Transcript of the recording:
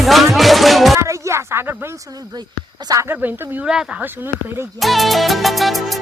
રહી ગયા સાગરભાઈ ને સુનિલભાઈ. સાગરભાઈ તો બીવડાયા હતા, હવે સુનિલભાઈ રહી ગયા.